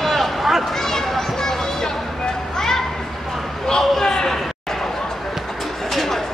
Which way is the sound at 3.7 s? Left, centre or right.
Left.